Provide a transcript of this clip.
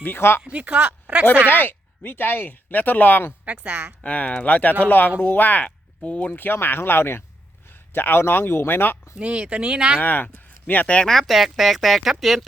วิเคราะห์ วิเคราะห์รักษา โอ้ยไม่ใช่ วิจัยและทดลอง รักษา เราจะทดลองดูว่าปูนเคี้ยวหมากของเราเนี่ย จะเอาน้องอยู่ไหมเนาะ นี่ตัวนี้นะ เนี่ยแตกนะครับแตกแตกแตกชัดเจน